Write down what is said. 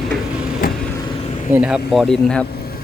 นี่นะครับบ่อดินนะครับ